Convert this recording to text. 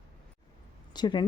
చూడండి.